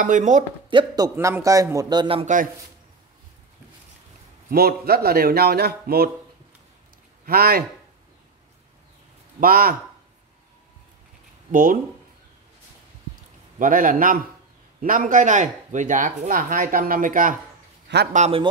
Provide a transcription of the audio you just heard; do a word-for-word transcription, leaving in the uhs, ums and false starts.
mươi mốt tiếp tục năm cây, một đơn năm cây. Một rất là đều nhau nhá. một, hai, ba, bốn và đây là năm. năm cây này với giá cũng là hai trăm năm mươi k. H ba mươi mốt.